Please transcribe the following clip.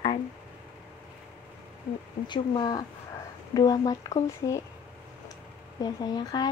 Cuma dua matkul sih. Biasanya kan.